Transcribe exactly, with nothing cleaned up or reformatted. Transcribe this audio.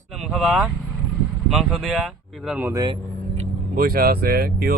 খাবা মাংস দিয়া পিঁপড়ার মধ্যে বৈশা আছে কি।